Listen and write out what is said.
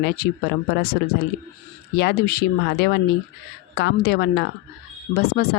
करण्याची परंपरा सुरू झाली. या दिवशी महादेवांनी कामदेवांना भस्मसात.